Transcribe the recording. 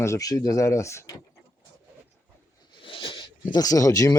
Że przyjdę zaraz. I tak sobie chodzimy.